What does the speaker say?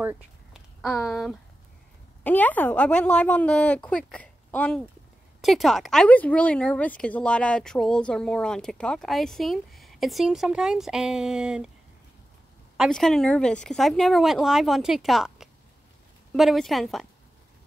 And yeah, I went live on the quick on TikTok. I was really nervous because a lot of trolls are more on TikTok, it seems sometimes, and I was kind of nervous because I've never went live on TikTok. But it was kind of fun.